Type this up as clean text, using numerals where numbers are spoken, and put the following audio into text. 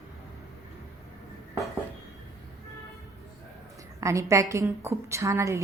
आणि पॅकिंग खूप छान आलेली.